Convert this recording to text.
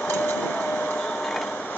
(no speech)